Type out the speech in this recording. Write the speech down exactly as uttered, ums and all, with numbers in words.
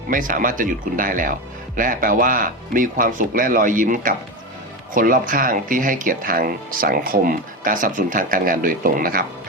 ไม่สามารถจะหยุดคุณได้แล้ว และแปลว่ามีความสุขและรอยยิ้มกับ คนรอบข้างที่ให้เกียรติทางสังคม การสนับสนุนทางการงานโดยตรงนะครับ